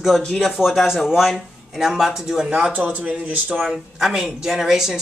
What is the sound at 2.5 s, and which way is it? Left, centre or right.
Speech, right.